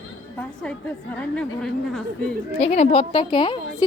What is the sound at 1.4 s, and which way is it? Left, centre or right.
Speech, centre.